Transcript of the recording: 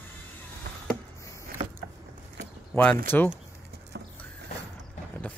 1, 2. The